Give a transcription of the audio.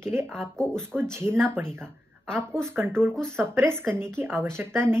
के लिए आपको उसको झेलना पड़ेगा। आपको उस कंट्रोल को सप्रेस करने की आवश्यकता नहीं।